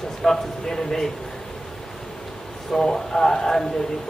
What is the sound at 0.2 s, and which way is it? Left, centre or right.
Speech, centre.